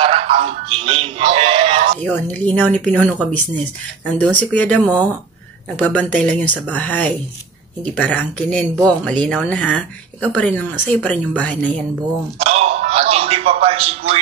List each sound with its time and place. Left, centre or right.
0.0 s music: right
2.0 s a woman's voice: centre
12.4 s a sound: right